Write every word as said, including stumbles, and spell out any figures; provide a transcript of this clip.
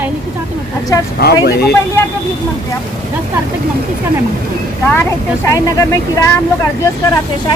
अच्छा, पहले को पहले आके भीख मांगते आप। दस तारीख तक मांगते, क्या नहीं मांगते? कहाँ रहते शाहीन नगर में? किराया हम लोग एडजस्ट कराते।